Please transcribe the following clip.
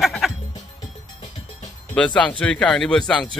Bird Sanctuary, Caroni Bird Sanctuary.